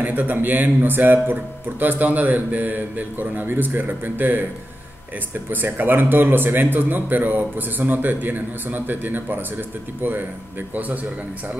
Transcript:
Neta también, o sea, por toda esta onda del coronavirus que de repente, pues se acabaron todos los eventos, ¿no? Pero pues eso no te detiene, ¿no? Eso no te detiene para hacer este tipo de cosas y organizarlas.